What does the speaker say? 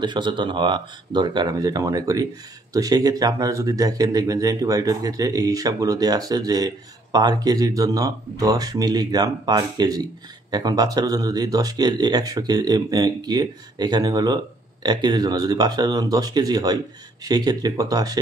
সচেতন হওয়া দরকার, আমি যেটা মনে করি। তো সেই ক্ষেত্রে আপনারা যদি দেখেন, দেখবেন যে অ্যান্টিবায়োটিকের ক্ষেত্রে এই হিসাবগুলো দেওয়া আছে যে পার কেজির জন্য 10 মিলিগ্রাম পার কেজি। এখন বাচ্চার ওজন যদি 10 KG, 100 KG কি এখানে হলো 1 কেজির জন্য, যদি বাচ্চার ওজন 10 কেজি হয় সেই ক্ষেত্রে কত আসে?